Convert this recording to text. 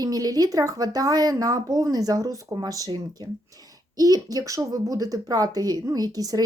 Мл хватає на повну загрузку машинки. І якщо ви будете прати, ну, якісь